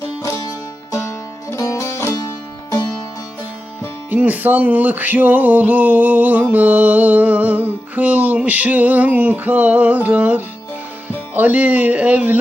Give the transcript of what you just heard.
İnsanlık yoluna kılmışım karar. Ali.